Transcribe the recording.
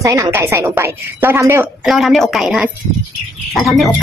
ใช้หนังไก่ใส่ลงไป เราทำด้วยอกไก่นะคะ เราทำด้วยอก